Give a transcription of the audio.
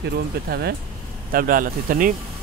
के रूम पे था मैं, तब डाला था। इतनी।